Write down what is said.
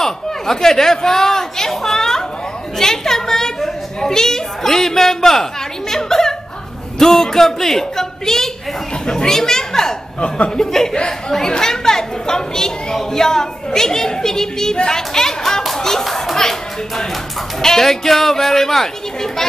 Okay, therefore, Therefore, gentlemen, please remember. Remember to complete. Complete. Remember. Remember to complete your Bigin PDP by end of this month. And Thank you very much. PDP by